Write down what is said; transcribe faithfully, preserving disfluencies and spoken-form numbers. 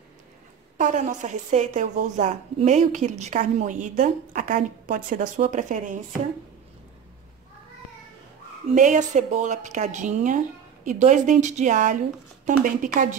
Para a nossa receita, eu vou usar meio quilo de carne moída, a carne pode ser da sua preferência, meia cebola picadinha e dois dentes de alho também picadinho.